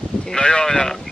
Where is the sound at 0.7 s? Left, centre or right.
Centre.